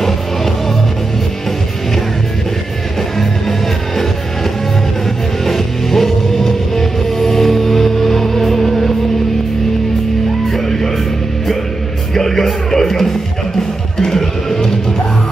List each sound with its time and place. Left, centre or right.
5.4 s music: centre
10.5 s music: centre
12.1 s music: centre